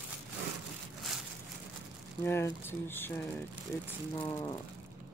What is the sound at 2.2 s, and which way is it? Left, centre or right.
Speech, centre.